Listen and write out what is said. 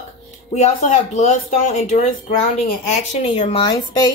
We also have bloodstone, endurance, grounding, and action in your mind space.